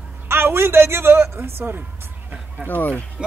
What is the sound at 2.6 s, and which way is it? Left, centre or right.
Speech, left.